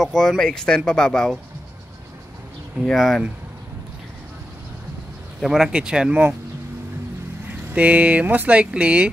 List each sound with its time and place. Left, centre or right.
0.0 s speech: centre
2.8 s speech: centre
5.4 s speech: centre
5.7 s speech: centre
7.7 s speech: right